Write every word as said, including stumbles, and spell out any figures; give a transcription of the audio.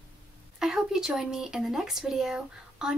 I hope you join me in the next video on